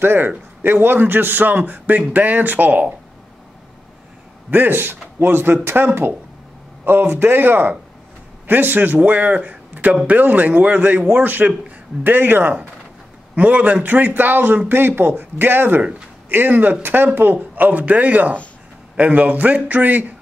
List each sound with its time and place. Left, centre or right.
0.0 s a man's voice: right
4.5 s a man's voice: right
13.4 s a man's voice: right